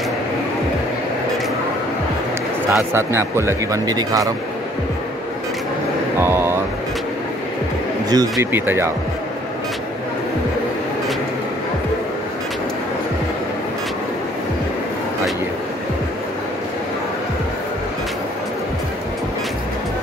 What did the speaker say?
साथ साथ मैं आपको लगी वन भी दिखा रहा हूँ और जूस भी पीता जा रहा हूँ। आइए।